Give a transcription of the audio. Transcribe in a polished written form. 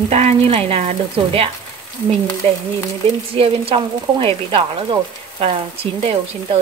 Chúng ta như này là được rồi đấy ạ. Mình để nhìn bên ria bên trong cũng không hề bị đỏ nữa rồi và chín đều chín tới.